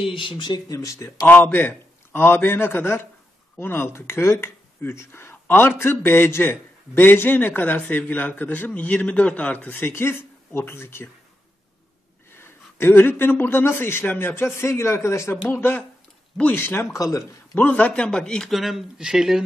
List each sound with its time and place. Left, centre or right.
0.7 s speech: left
1.2 s a man's voice: left
9.8 s speech: left
12.4 s speech: left
15.5 s speech: left
16.9 s speech: left
17.6 s speech: left
18.5 s speech: centre